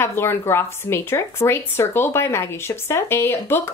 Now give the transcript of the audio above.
Have Lauren Groff's Matrix, Great Circle by Maggie Shipstead, a book